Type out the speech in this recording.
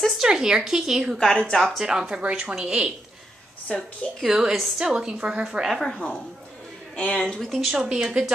Sister here, Kiki, who got adopted on February 28th. So Kiku is still looking for her forever home, and we think she'll be a good